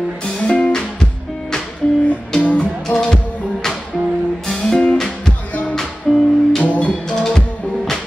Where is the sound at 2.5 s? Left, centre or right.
Centre.